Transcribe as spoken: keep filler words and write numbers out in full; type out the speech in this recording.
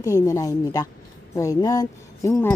되어 있는 아이입니다. 이 아이는 육만.